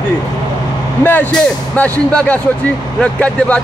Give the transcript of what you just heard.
Mèje, machin pa ka soti nan 4 depatman.